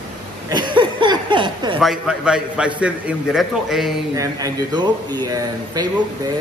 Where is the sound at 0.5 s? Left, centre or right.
Centre.